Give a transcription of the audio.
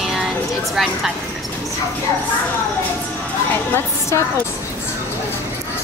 And it's right in time for Christmas. All right, let's step over.